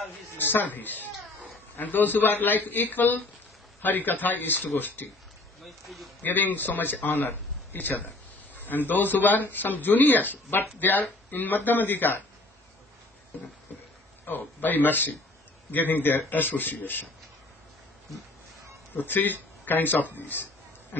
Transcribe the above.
Service. And those who are like equal, Harikatha Ishtagoshti, giving so much honor each other. And those who are some juniors, but they are in Madhyamadikar, oh, by mercy, giving their association. So three kinds of these. And